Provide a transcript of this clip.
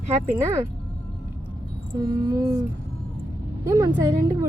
హ్యాపీనా? అమ్మో, ఏమని సైలెంట్గా.